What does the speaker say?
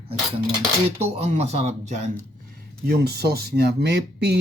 Ayos lang yan. Ito ang masarap dyan. Yung sauce niya, may